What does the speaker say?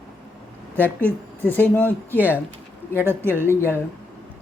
தெற்கு திசை நோக்கிய இடத்தில் நீங்கள்.